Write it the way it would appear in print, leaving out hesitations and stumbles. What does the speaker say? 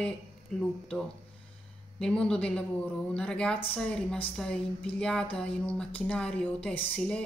Lutto. Nel mondo del lavoro, una ragazza è rimasta impigliata in un macchinario tessile.